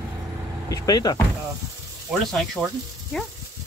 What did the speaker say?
Bis später. Alles eingeschalten? Ja.